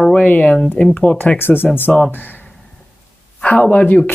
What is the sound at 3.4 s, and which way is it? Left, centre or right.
Speech, left.